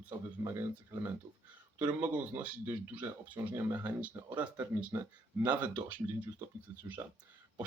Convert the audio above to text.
Wymagających elementów, które mogą znosić dość duże obciążenia mechaniczne oraz termiczne, nawet do 80 stopni Celsjusza.